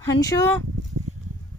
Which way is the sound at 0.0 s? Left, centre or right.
Centre.